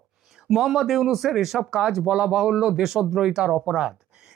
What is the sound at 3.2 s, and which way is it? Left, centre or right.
Speech, centre.